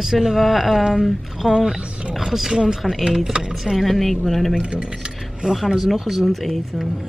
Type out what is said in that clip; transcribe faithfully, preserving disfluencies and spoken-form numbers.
Zullen we um, gewoon gezond gaan eten? Het zijn en ik naar de McDonald's. Maar we gaan alsnog gezond eten.